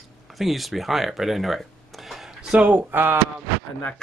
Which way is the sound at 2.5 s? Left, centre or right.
Right.